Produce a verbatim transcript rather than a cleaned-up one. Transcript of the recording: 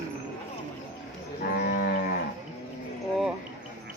Oh.